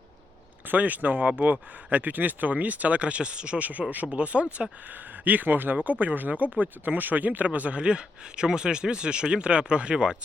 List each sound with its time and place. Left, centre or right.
0.7 s speech: right